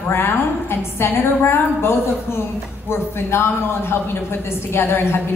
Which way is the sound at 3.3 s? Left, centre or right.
Left.